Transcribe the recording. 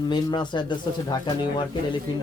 Main branch address হচ্ছে Dhaka new market, elephant.